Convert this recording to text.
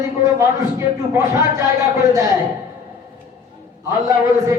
কোনো মানুষকে একটু বসার জায়গা করে দেয়, আল্লাহ বলেছে।